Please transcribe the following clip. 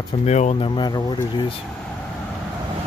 A mil, no matter what it is.